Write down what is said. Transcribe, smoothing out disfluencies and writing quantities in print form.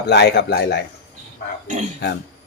หลายครับหลายหลาย ครับ